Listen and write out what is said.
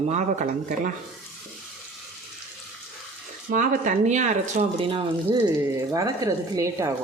மாவை கலந்துக்கலாம். மாவை தண்ணியாக அரைச்சோம் அப்படின்னா வந்து வதக்கிறதுக்கு லேட் ஆகும்.